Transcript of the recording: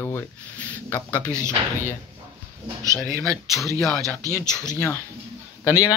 वो कप कपी सी छूट रही है, शरीर में झुरियाँ आ जाती हैं, झुरियाँ। कंदिया।